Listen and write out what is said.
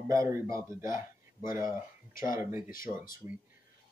Battery about to die, but I'm trying to make it short and sweet.